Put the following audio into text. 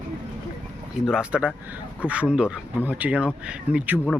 কিন্তু রাস্তাটা খুব সুন্দর, মনে হচ্ছে যেন নির্ঝুম কোনো।